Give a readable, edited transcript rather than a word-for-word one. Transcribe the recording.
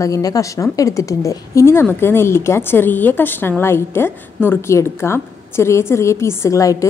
കഷ്ണം എടുത്തിട്ടുണ്ട്. ഇനി നമുക്ക് നെല്ലിക്ക ചെറിയ കഷ്ണങ്ങളായിട്ട് നുറുക്കിയെടുക്കാം. ചെറിയ ചെറിയ പീസുകളായിട്ട്.